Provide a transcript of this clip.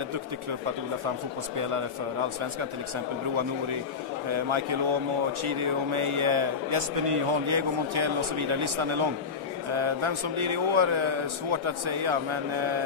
Duktig klubb att odla fram fotbollsspelare för allsvenskan, till exempel Broa Nouri, Michael Omo, Chidi Omeje, Jesper Nyholm, Diego Montiel och så vidare. Listan är lång. Vem som blir i år är svårt att säga, men.